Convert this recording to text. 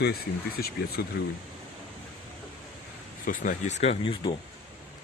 7500 гривень. Сосна гірська гніздо.